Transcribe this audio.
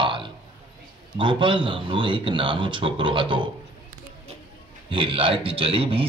ગોપાલ નામનો એક નાનો છોકરો હતો. He liked jalebi.